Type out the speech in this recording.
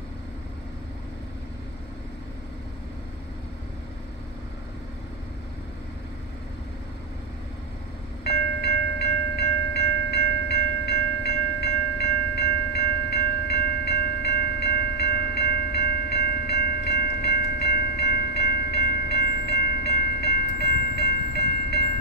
(no speech)